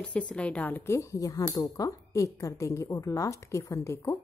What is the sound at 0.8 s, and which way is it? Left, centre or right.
Speech, left.